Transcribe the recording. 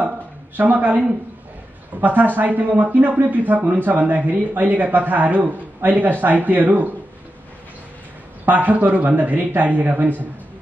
समकालीन कथा साहित्यमा उहाँ किन पनि पृथक हुनुहुन्छ भन्दाखेरि अहिलेका कथाहरू, अहिलेका साहित्यहरू पाठकहरूभन्दा धेरै टाढिएका पनि छन्।